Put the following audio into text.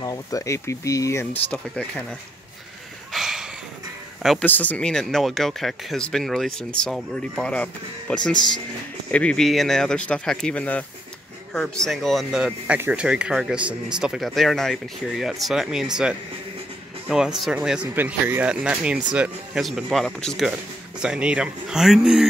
All with the APB and stuff like that, kind of. I hope this doesn't mean that Noah Gokek has been released and it's already bought up. But since APB and the other stuff, heck, even the Herb single and the Accurate Terry Kargas and stuff like that, they are not even here yet. So that means that Noah certainly hasn't been here yet, and that means that he hasn't been bought up, which is good, because I need him. I need